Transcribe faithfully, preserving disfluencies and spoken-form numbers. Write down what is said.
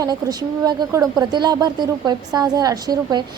कृषी विभागाकडून प्रति लाभार्थी रुपये सहा हजार आठशे रुपये.